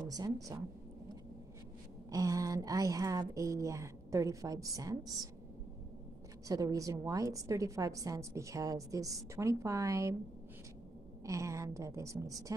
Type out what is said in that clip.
So, and I have a 35 cents. So the reason why it's 35 cents because this 25 and this one is 10.